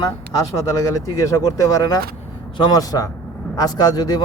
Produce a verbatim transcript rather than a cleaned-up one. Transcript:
না, হাসপাতালে গেলে চিকিৎসা করতে পারে না, সমস্যা। আজকাল যদি।